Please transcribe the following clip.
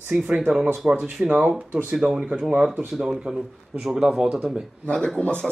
Se enfrentarão nas quartas de final, torcida única de um lado, torcida única no jogo da volta também. Nada como.